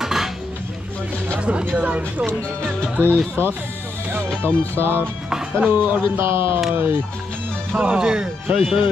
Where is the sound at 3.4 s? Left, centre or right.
Right.